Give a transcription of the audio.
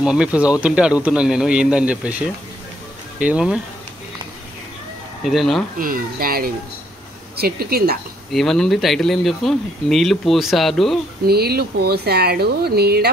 Mummy ఇప్పుడు చదువుతుంటే అడుగుతున్నాను నేను ఏందని చెప్పేసి. ఏది మమ్మీ ఇదేనా? డాడీ చెట్టు కింద. ఏమనుంది టైటిల్ ఏం చెప్పు? నీళ్లు పోసాడు, నీళ్లు పోసాడు నీడ.